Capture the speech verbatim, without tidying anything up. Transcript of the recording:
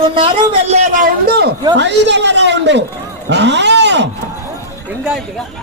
ఉన్నారు. వెళ్ళే రౌండ్ ఐదవ రౌండ్. ఆ!